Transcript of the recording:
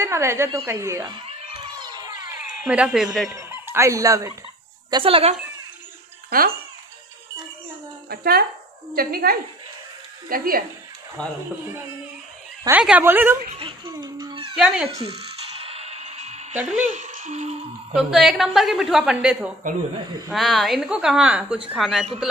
ना रह जाए तो कहिएगा। मेरा favourite, I love it. कैसा लगा? हाँ अच्छा है। चटनी खाई कैसी है? हैं क्या बोले तुम? क्या नहीं अच्छी चटनी? तुम तो एक नंबर के मिठुआ पंडित हो। हाँ इनको कहाँ कुछ खाना है।